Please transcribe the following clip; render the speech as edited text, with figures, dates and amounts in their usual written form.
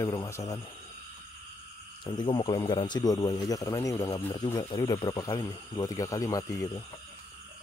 Bermasalah nih. Nanti gue mau klaim garansi dua-duanya aja karena ini udah nggak bener juga. Tadi udah berapa kali nih, 2-3 kali mati gitu.